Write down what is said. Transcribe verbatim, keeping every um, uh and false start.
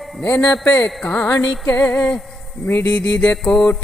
ನೆನಪೆ ಕಾಣಿಕೆ ಮಿಡಿದಿದೆ ಕೋಟಿ.